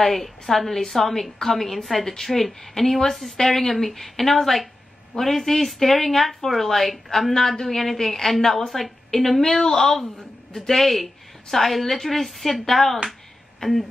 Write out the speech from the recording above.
Suddenly saw me coming inside the train, and he was staring at me, and I was like, what is he staring at for? Like, I'm not doing anything. And that was like in the middle of the day. So I literally sit down and